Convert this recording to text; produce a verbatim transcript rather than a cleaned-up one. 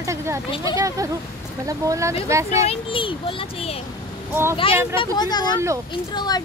अटक जाती हूँ मैं, क्या करूँ, मतलब बोलना तो वैसे फ्लुएंटली बोलना चाहिए। ऑफ कैमरा कुछ भी बोल लो। इंट्रोवर्ट।